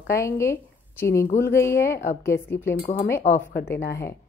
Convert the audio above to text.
पकाएंगे। चीनी घुल गई है। अब गैस की फ्लेम को हमें ऑफ कर देना है।